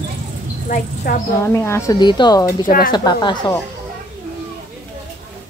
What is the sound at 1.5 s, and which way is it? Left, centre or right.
A woman's voice, centre.